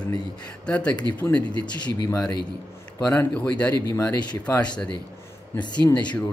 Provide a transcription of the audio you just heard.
نه دي. دا تکلیفونه دي، د څه شي بیمارۍ دي. قرآن کې خو ادارې بیمارۍ شفا شته دی. نو سین نه شروع.